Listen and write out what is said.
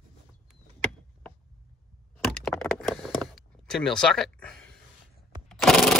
10 mil socket.